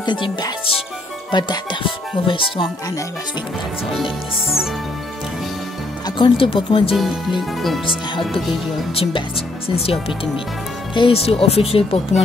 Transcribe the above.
Gym badge. But that tough. You were strong and I was weak. That's all it is. According to Pokemon Gym League rules, I have to give you a gym badge since you have beaten me. Here is your official Pokemon.